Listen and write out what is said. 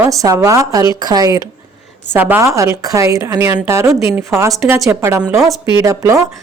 సబా అల్ ఖైర్, సబా అల్ ఖైర్ అని అంటారు. దీన్ని ఫాస్ట్గా చెప్పడంలో స్పీడప్లో.